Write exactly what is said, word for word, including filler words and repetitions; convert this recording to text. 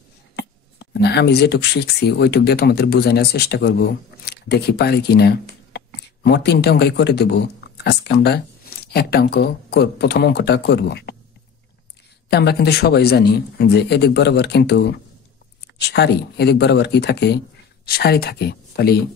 মানে আমি যেটুকু শিখছি ওইটুক দিয়ে তোমাদের বোঝানোর চেষ্টা করব, দেখি পারি কিনা। মোট তিনটা অঙ্কই করে দেব। আজকে আমরা একটা অঙ্ক প্রথম অঙ্কটা করব। আমরা কিন্তু সবাই জানি যে এদিক বরাবর কিন্তু সারি, এদিক বরাবর কি থাকে? সারি থাকে। তাহলে।